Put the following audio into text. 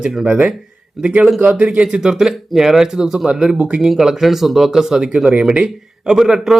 സാധിച്ചിട്ടുണ്ടായിരുന്നത്. എന്തൊക്കെയാണ് കാത്തിരിക്കാൻ ചിത്രത്തിൽ ഞായറാഴ്ച ദിവസം നല്ലൊരു ബുക്കിംഗും കളക്ഷനും സ്വന്തമാക്കാൻ സാധിക്കുമെന്ന് അറിയാൻ വേണ്ടി. അപ്പോൾ റെട്രോ.